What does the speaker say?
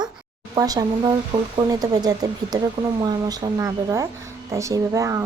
পাশ এমনভাবে ফোল্ড করে নিতে হবে যাতে ভিতরে কোনো ময় মশলা না বেরোয়, তাই সেইভাবে।